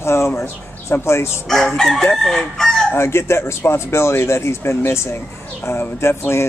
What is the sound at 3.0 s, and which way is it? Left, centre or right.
Speech, left.